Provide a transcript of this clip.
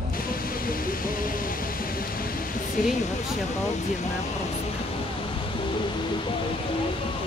Сирень вообще обалденная просто.